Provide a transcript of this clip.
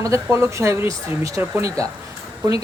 আমাদের পলক সাহেবের স্ত্রী মিস্টার কণিকা। কণিকা।